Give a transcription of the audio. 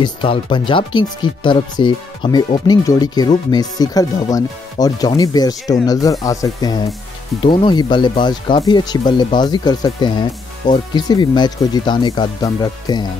इस साल पंजाब किंग्स की तरफ से हमें ओपनिंग जोड़ी के रूप में शिखर धवन और जॉनी बेयरस्टो नजर आ सकते हैं। दोनों ही बल्लेबाज काफ़ी अच्छी बल्लेबाजी कर सकते हैं और किसी भी मैच को जिताने का दम रखते हैं।